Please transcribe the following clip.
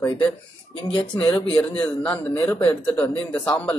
போயிட்டு எங்கேயாச்சும் நெருப்பு எரிஞ்சதுன்னா அந்த நெருப்பை எடுத்துட்டு வந்து இந்த சாம்பல்.